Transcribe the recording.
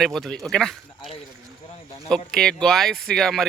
అయిపోతుంది. ఓకేనా? Okay guys, ఇక మరి.